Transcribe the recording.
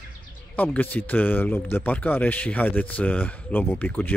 Am găsit loc de parcare și haideți să luăm un pic cu.